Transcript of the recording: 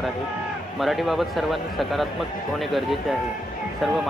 आहे. मराठीबाबत सर्वांनी सकारात्मक होणे गरजेचे आहे. सर्व.